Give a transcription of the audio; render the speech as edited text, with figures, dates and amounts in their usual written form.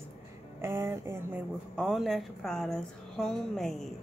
And it's made with all natural products, homemade.